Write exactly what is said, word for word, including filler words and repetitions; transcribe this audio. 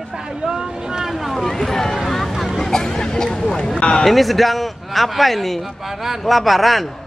Ini sedang apa ini? Kelaparan. Kelaparan.